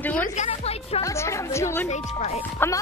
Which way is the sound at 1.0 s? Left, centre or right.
Centre.